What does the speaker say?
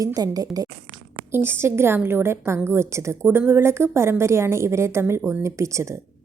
തന്റെ ഇൻസ്റ്റഗ്രാമിലൂടെ പങ്കുവച്ചത്. കുടുംബവിളക്ക് പരമ്പരയാണ് ഇവരെ തമ്മിൽ ഒന്നിപ്പിച്ചത്.